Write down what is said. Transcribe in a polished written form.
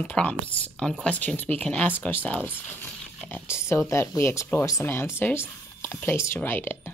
Prompts on questions we can ask ourselves so that we explore some answers, a place to write it.